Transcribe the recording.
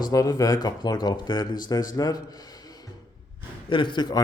Və qapılar qalıb dəyərli izləyicilər. Elektrik.